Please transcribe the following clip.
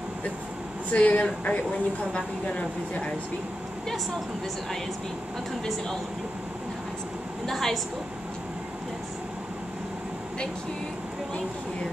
So when you come back, are you gonna visit ISB? Yes, I'll come visit ISB. I'll come visit all of you. In the high school. In the high school. Yes. Thank you. You're welcome. Thank you.